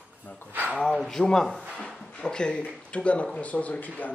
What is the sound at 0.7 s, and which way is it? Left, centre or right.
Speech, centre.